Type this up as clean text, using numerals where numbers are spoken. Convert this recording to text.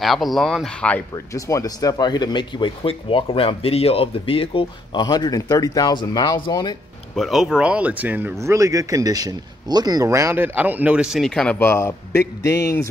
Avalon Hybrid. Just wanted to step out here to make you a quick walk around video of the vehicle. 130,000 miles on it. But overall, it's in really good condition. Looking around it, I don't notice any kind of big dings.